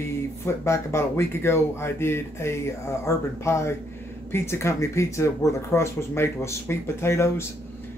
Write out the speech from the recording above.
Flip back about a week ago, I did a Urban Pie Pizza Company pizza where the crust was made with sweet potatoes.